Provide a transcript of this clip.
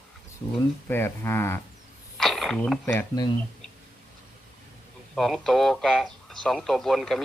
085 081 สองตัวกะ สองตัวบนก็